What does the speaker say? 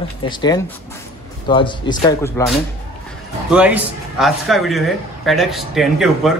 S10, तो आज इसका ही कुछ प्लान है। तो गाइस आज का वीडियो है पेडेक्स 10 के ऊपर।